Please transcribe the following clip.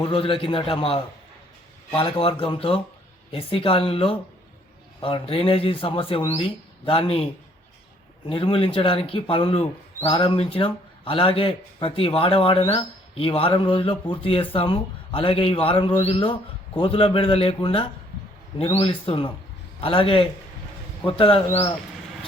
3 రోజుల కిందట మా పాలకవర్గంతో ఎస్సీ కాలనీలో డ్రైనేజీ సమస్య ఉంది, దాన్ని నిర్మూలించడానికి పనులు ప్రారంభించినాం. అలాగే ప్రతి వాడవాడన ఈ వారం రోజుల్లో పూర్తి చేస్తాము. అలాగే ఈ వారం రోజుల్లో కోతుల బెడద లేకుండా నిర్మూలిస్తున్నాం. అలాగే కొత్తగా.